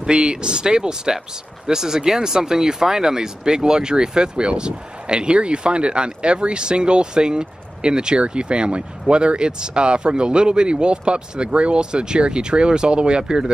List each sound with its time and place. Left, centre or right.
0.1 s speech: right